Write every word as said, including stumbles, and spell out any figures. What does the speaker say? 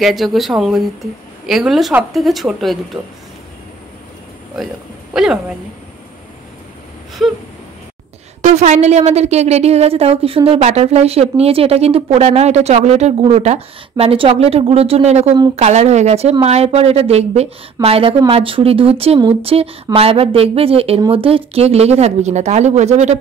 গেছে ওকে সঙ্গ দিতে। এগুলো সব থেকে ছোট এ দুটো, ওই দেখো, বলে বাবা। তো ফাইনালি আমাদের কেক রেডি হয়ে গেছে। তাও কি সুন্দর বাটারফ্লাই শেপ নিয়েছে। এটা কিন্তু পোড়া না, এটা চকলেটের গুঁড়োটা, মানে চকলেটের গুঁড়োর জন্য এরকম কালার হয়ে গেছে। মা এরপর এটা দেখবে, মা দেখো মা ঝুড়ি ধুচ্ছে মুছছে, মা এবার দেখবে যে এর মধ্যে কেক লেগে থাকবে কিনা, তাহলে বোঝা যাবে এটা।